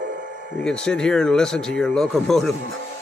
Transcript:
You can sit here and listen to your locomotive.